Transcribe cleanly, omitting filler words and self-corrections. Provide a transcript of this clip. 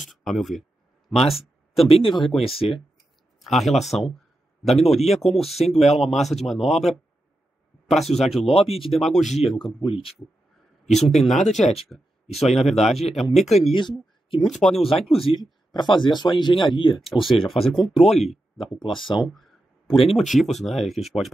A meu ver. Mas também devo reconhecer a relação da minoria como sendo ela uma massa de manobra para se usar de lobby e de demagogia no campo político. Isso não tem nada de ética. Isso aí, na verdade, é um mecanismo que muitos podem usar, inclusive, para fazer a sua engenharia, ou seja, fazer controle da população por N motivos, né, que a gente pode